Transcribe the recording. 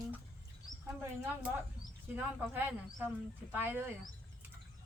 มันไปนอนบ่สินอนประแพทย์น่ะซ้ำสิไปเลยนะ